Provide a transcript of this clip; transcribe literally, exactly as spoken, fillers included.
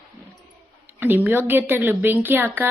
ನಿಮ್ಮ ಯೋಗ್ಯತೆಗಳು ಬೆಂಕಿ ಹಾಕ.